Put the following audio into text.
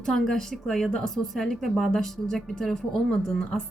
Utangaçlıkla ya da asosyallikle bağdaştırılacak bir tarafı olmadığını.